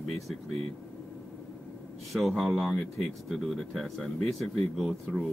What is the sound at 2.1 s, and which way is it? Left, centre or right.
Speech, centre.